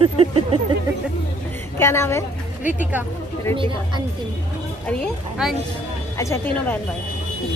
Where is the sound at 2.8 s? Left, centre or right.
Centre.